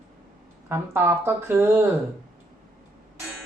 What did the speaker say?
คำตอบก็คือ